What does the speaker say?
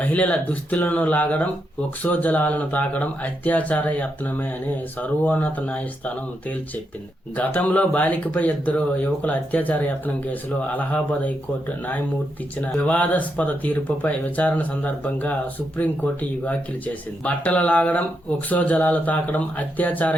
మహిళల దుస్తులను లాగడం, వక్షోజాలను తాకడం అత్యాచార యత్నమే అని సర్వోన్నత న్యాయస్థానం తేల్చి చెప్పింది. గతంలో బాలికపై ఇద్దరు యువకుల అత్యాచార యత్నం కేసులో అలహాబాద్ హైకోర్టు న్యాయమూర్తి ఇచ్చిన వివాదాస్పద తీర్పుపై విచారణ సందర్భంగా సుప్రీంకోర్టు ఈ వ్యాఖ్యలు చేసింది. బట్టలు లాగడం, వక్షోజాలు తాకడం అత్యాచార